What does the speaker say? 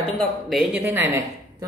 Chúng ta để như thế này này.